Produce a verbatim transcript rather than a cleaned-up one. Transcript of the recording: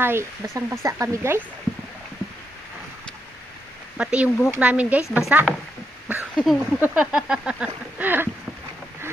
Ay, basang-basa kami, guys. Pati yung buhok namin, guys, basa.